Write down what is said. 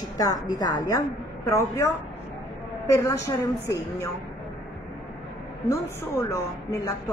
Città d'Italia, proprio per lasciare un segno, non solo nell'attualità.